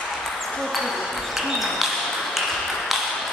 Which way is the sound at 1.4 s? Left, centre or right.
Centre.